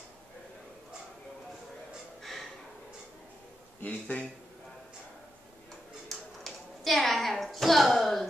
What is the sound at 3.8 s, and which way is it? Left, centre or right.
Speech, left.